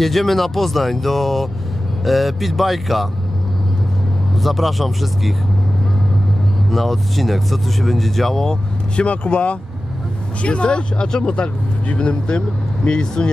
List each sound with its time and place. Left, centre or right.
0.0 s speech: centre
4.4 s speech: centre
6.7 s speech: centre
8.4 s speech: centre
9.0 s speech: left